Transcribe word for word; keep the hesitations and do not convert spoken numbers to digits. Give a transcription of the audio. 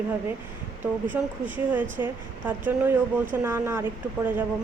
এভাবে। তো ভীষণ খুশি হয়েছে, তার জন্যই ও বলছে না না আরেকটু পরে যাব।